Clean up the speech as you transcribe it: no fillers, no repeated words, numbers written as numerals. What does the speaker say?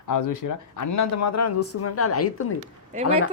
ఆ చూసిరా, అన్నంత మాత్రం చూస్తుందంటే అది అవుతుంది. ఏమైతుంది?